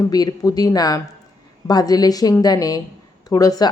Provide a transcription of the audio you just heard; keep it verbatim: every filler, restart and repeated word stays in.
कोथिंबीर, पुदिना, भाजलेले शेंगदाणे, थोडंसं.